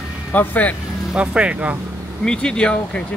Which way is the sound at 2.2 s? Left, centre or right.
Centre.